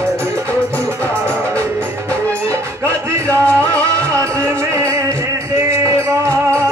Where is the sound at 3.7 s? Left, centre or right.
Right.